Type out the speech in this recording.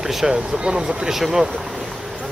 Запрещают. Законом запрещено.